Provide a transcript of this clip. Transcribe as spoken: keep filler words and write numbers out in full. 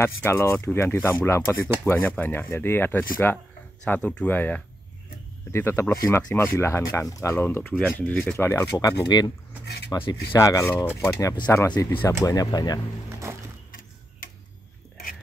Kalau durian di Tambulampot itu buahnya banyak, jadi ada juga satu dua ya. Jadi tetap lebih maksimal dilahankan. Kalau untuk durian sendiri, kecuali alpukat mungkin masih bisa, kalau potnya besar masih bisa buahnya banyak.